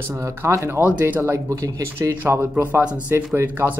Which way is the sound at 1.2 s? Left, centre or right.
Right.